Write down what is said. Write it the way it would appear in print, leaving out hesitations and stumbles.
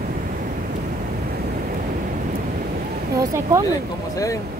No se come. Miren cómo se ven.